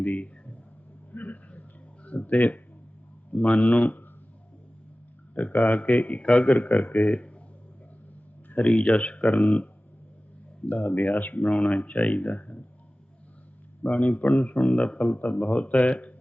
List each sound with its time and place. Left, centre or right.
0.0 s a sound: left
3.3 s a man's voice: left
5.3 s a man's voice: left
8.4 s a man's voice: left
10.7 s a man's voice: left
11.3 s a man's voice: left
13.8 s a man's voice: left
15.2 s a man's voice: left